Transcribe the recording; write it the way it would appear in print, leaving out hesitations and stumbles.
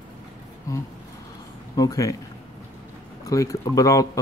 Okay, click about.